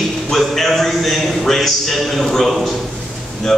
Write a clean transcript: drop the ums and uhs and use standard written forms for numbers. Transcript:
With everything Ray Stedman wrote? No.